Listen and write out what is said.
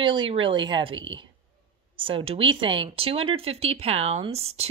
Really, really heavy. So do we think 250 pounds,